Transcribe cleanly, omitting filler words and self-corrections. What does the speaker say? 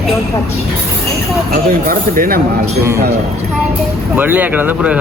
Don't touch. அது கொஞ்சம் கரைச்சிட்டு நம்ம வெள்ளையா கிடந்து பிறகு.